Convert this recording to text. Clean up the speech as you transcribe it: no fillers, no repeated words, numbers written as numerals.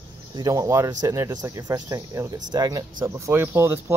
Because you don't want water to sit in there, just like your fresh tank, it'll get stagnant. So before you pull this plug,